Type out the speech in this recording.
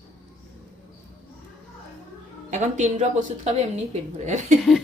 এখন 3 ড্রপ ওষুধ খাবে, এমনি পেট ভরে যাবে।